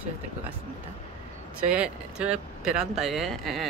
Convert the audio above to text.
될 것 같습니다. 저의 베란다에.